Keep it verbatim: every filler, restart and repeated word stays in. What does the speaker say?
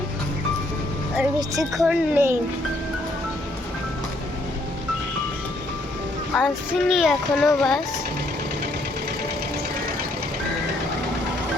আর বেশিক্ষণ নেই, আসেনি এখনো বাস।